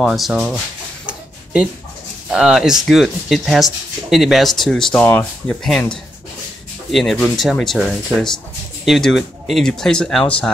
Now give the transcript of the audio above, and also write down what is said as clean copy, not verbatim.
So it's good. It is best to store your paint in a room temperature, because if you place it outside.